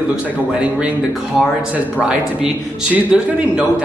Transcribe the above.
It looks like a wedding ring. The card says bride to be. There's gonna be no